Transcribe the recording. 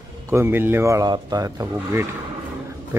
कोई मिलने वाला आता है तब वो गेट।